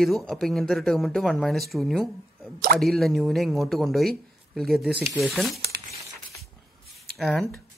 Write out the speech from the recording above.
ചെയ്തു. അപ്പോൾ ഇങ്ങനത്തെ ഒരു ടേം ഇട്ട് 1 minus 2 nu, അടിയിലുള്ള ന്യൂവിനെ ഇങ്ങോട്ട് കൊണ്ടുപോയി, will get this equation and.